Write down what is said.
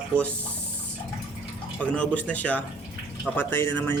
Tapos, pag naubos na siya, papatay na naman.